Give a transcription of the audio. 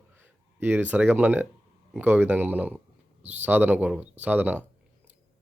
ఈ సరిగమలనే ఇంకో విధంగా మనం సాధన.